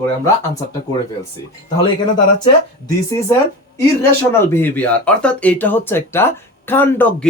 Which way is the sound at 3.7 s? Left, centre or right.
Centre.